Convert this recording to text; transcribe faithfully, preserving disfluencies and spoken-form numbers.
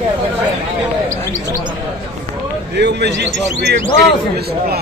اليوم جيتي شوية بكري.